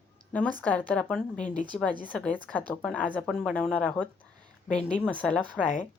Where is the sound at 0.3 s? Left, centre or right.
Centre.